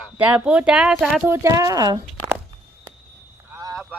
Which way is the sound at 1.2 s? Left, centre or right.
Right.